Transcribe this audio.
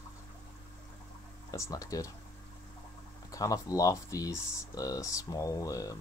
That's not good. I kind of love these small.